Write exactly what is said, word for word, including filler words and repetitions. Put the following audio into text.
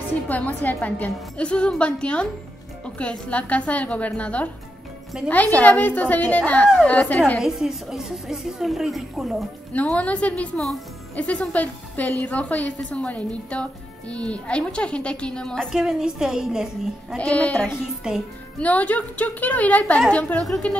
Sí, podemos ir al panteón. ¿Eso es un panteón? ¿O qué es? ¿La casa del gobernador? Ay, mira, Venimos a ve esto, se vienen a, a ¡Ay, otra vez eso, eso, ese es el ridículo. No, no es el mismo. Este es un pel pelirrojo y este es un morenito. Y hay mucha gente aquí, no hemos... ¿A qué veniste ahí, Leslie? ¿A qué eh, me trajiste? No, yo, yo quiero ir al panteón, pero creo que no.